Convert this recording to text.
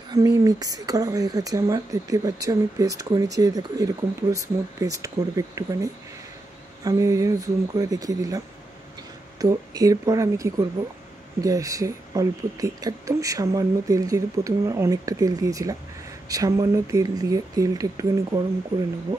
আমি মিক্সি করা হয়ে গেছে আমার, দেখতে পাচ্ছ আমি পেস্ট করে নিচ্ছি। এই দেখো এরকম পুরো স্মুথ পেস্ট করবে একটুখানি, আমি ওই জন্য জুম করে দেখিয়ে দিলাম। তো এরপর আমি কি করব, গ্যাসে অল্প একদম সামান্য তেল, যেহেতু প্রথমে আমরা অনেকটা তেল দিয়েছিলাম, সামান্য তেল দিয়ে তেলটা একটুখানি গরম করে নেব।